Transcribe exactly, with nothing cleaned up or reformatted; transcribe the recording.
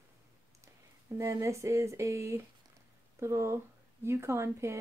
And then this is a little Yukon pin.